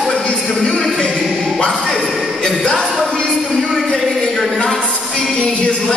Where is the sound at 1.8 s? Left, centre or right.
Centre.